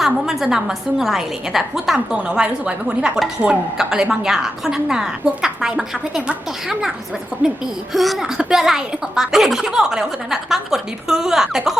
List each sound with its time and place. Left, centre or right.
0.0 s a woman's voice: centre
2.1 s a woman's voice: centre
7.9 s a woman's voice: centre